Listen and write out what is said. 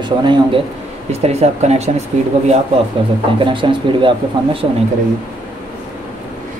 Show नहीं होंगे। इस तरीके से आप कनेक्शन स्पीड को भी आप ऑफ कर सकते हैं, कनेक्शन स्पीड भी आपके फ़ोन में शो नहीं करेगी।